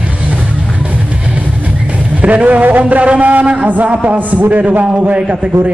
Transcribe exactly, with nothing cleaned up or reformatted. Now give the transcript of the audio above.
Trénuje ho Ondra Roman a zápas bude do váhové kategorie.